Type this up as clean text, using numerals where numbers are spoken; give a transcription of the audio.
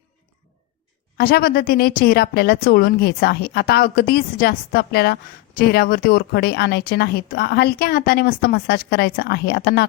अशा पद्धतीने चेहरा आपल्याला चोळून घ्यायचा आहे. आता अगदीच जास्त आपल्याला चेहऱ्यावरती ओरखडे आणायचे नाहीत, हलक्या हाताने मस्त मसाज करायचा आहे. आता.